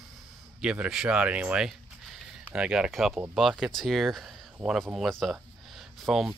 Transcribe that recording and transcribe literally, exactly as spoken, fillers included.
Give it a shot anyway. I got a couple of buckets here, one of them with a foam.